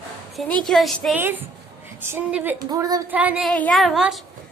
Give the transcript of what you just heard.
Şimdi köşkteyiz. Şimdi burada bir tane yer var.